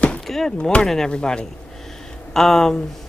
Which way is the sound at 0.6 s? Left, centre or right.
Centre.